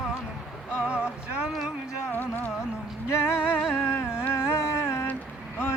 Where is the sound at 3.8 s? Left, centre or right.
Left.